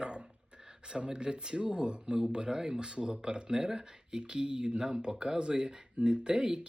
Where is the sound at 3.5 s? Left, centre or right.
Centre.